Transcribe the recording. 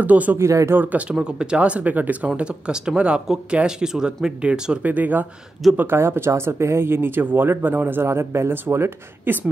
200 की राइड है और कस्टमर को 50 रुपये का डिस्काउंट है तो कस्टमर आपको कैश की सूरत में 150 रुपये देगा। जो बकाया 50 रुपये है, ये नीचे वॉलेट बना हुआ नज़र आ रहा है, बैलेंस वॉलेट, इसमें।